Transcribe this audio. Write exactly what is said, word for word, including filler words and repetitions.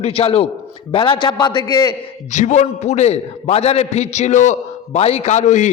চালক। বেড়াচাপা থেকে জীবনপুরের বাজারে ফিরছিল বাইক আরোহী।